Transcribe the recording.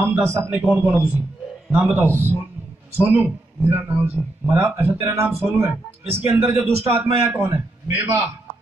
नाम दस अपने, कौन कौन हो तुसी? नाम बताओ। सोनू। मेरा नाम जी। मरा। अच्छा, तेरा नाम सोनू है। इसके अंदर जो दुष्ट आत्मा है, कौन है? मेवा।